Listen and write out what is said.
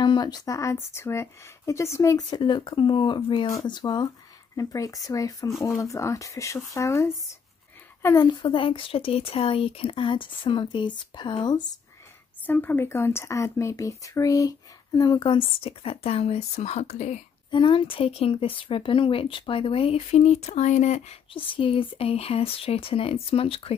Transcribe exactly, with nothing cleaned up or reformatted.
How much that adds to it. It just makes it look more real as well, and it breaks away from all of the artificial flowers. And then for the extra detail, you can add some of these pearls. So I'm probably going to add maybe three, and then we're going to stick that down with some hot glue. Then I'm taking this ribbon, which, by the way, if you need to iron it, just use a hair straightener. It's much quicker.